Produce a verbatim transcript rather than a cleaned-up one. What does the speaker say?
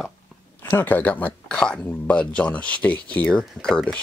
Okay, I got my cotton buds on a stick here, Curtis.